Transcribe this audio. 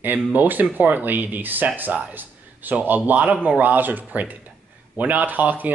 And most importantly, the set size. So a lot of Marauders printed. We're not talking